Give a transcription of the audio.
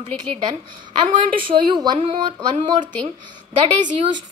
Completely done. I'm going to show you one more thing that is used.